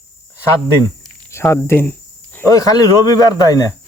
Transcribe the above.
7 দিন। 7 দিন। ওই খালি রবিবার দেয় না।